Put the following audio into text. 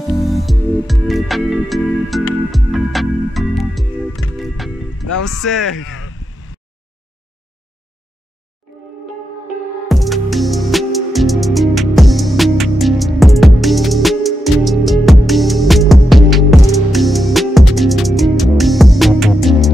That was sick.